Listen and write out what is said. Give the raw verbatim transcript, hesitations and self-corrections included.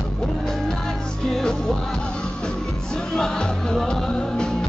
When the nights get wild, it's in my blood.